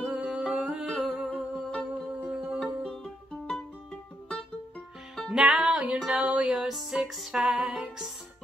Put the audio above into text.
Now you know your 6 facts.